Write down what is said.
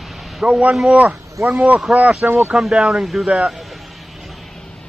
Go one more across, then we'll come down and do that.